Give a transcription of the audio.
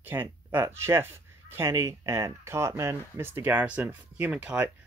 Chef, Kenny, and Cartman, Mr. Garrison, Human Kite,